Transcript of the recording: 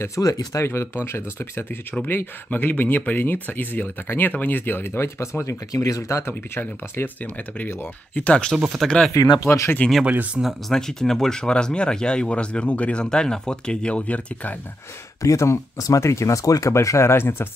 Отсюда и вставить в этот планшет за 150 тысяч рублей, могли бы не полениться и сделать так. Они этого не сделали. Давайте посмотрим, каким результатом и печальным последствиям это привело. Итак, чтобы фотографии на планшете не были значительно большего размера, я его разверну горизонтально, а фотки я делал вертикально. При этом смотрите, насколько большая разница в